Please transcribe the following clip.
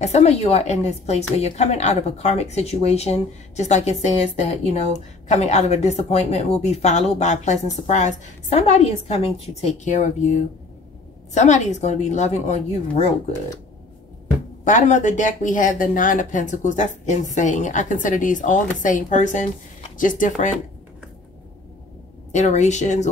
And some of you are in this place where you're coming out of a karmic situation, just like it says that, you know, coming out of a disappointment will be followed by a pleasant surprise. Somebody is coming to take care of you. Somebody is going to be loving on you real good. Bottom of the deck, we have the Nine of Pentacles. That's insane. I consider these all the same person, just different iterations.